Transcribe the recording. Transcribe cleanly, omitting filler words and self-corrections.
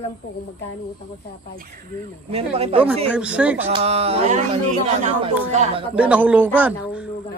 Alam po kung magkano utang ko sa 5 Meron pa kayo Oh, may 5-6. Baka Hindi nahulugan. Hindi nahulugan. Nahulugan.